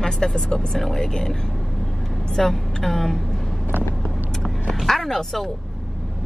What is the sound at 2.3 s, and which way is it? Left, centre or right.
Speech, centre.